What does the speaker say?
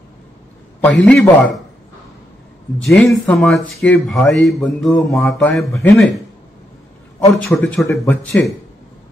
पहली बार जैन समाज के भाई बंधु, माताएं, बहनें और छोटे छोटे बच्चे।